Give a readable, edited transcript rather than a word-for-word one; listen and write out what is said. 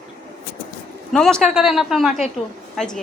নমস্কার করেন আপনার মাকে একটু আজকে।